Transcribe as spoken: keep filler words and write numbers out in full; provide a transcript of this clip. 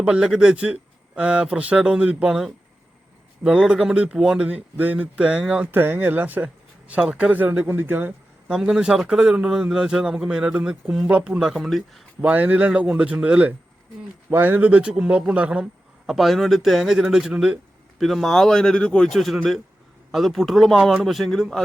പല്ലൊക്കെ തേച്ച് ഫ്രഷായിട്ട് വന്ന് ഇരിപ്പാണ്. വെള്ളം എടുക്കാൻ വേണ്ടി പോവാണ്ട്. ഇനി ഇത് ഇനി തേങ്ങ, തേങ്ങയല്ല, ശ- ശർക്കര ചിരണ്ടിക്കൊണ്ടിരിക്കുകയാണ്. നമുക്കിന്ന് ശർക്കര ചിരണ്ടത് എന്തിനാ വെച്ചാൽ നമുക്ക് മെയിനായിട്ട് ഇന്ന് കുമ്പളപ്പം ഉണ്ടാക്കാൻ വേണ്ടി വയനില കൊണ്ടുവച്ചിട്ടുണ്ട് അല്ലേ? വയനില ഉപയോഗിച്ച് കുമ്പളപ്പം ഉണ്ടാക്കണം. അപ്പോൾ അതിനുവേണ്ടി തേങ്ങ ചിരണ്ടി വെച്ചിട്ടുണ്ട്. പിന്നെ മാവ് അതിന്റെ അടിയിൽ കൊഴിച്ച് വെച്ചിട്ടുണ്ട്. അത് പുട്ടുള്ള മാവാണ്, പക്ഷേ എങ്കിലും.